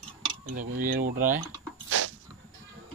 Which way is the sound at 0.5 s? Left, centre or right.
Right.